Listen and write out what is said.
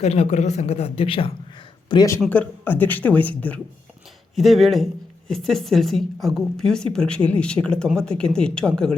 ನೌಕರರ ಸಂಘದ ಅಧ್ಯಕ್ಷ ಪ್ರಿಯಶಂಕರ್ ಅಧ್ಯಕ್ಷತೆ ವಹಿಸಿದ್ದರು. ಇದೇ ವೇಳೆ ಎಸ್ಎಸ್ಎಲ್ಸಿ ಹಾಗೂ ಪಿಯುಸಿ ಪರೀಕ್ಷೆಯಲ್ಲಿ 90%ಕ್ಕಿಂತ ಹೆಚ್ಚು ಅಂಕ.